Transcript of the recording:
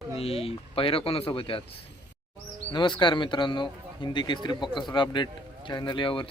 आणि पहिरा कोणासोबत आहे आज? नमस्कार मित्रांनो, हिंदी केसरी बकासूर अपडेट चॅनल यावरती.